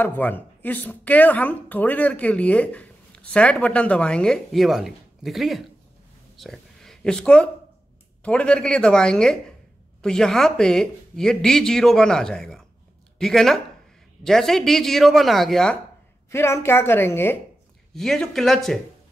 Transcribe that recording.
R1, इसके हम थोड़ी देर के लिए सेट बटन दबाएंगे, ये वाली दिख रही है सेट, इसको थोड़ी देर के लिए दबाएंगे तो यहाँ पे ये D01 आ जाएगा, ठीक है ना। जैसे ही D01 आ गया, फिर हम क्या करेंगे, ये जो क्लच है।